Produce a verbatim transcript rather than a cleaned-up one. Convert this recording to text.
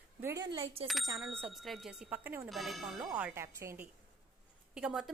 వీడియోని లైక్ చేసి ఛానల్ను సబ్స్క్రైబ్ చేసి పక్కనే ఉన్న బెల్ ఐకాన్లో ఆల్ ట్యాప్ చేయండి. ఇక మొత్తం.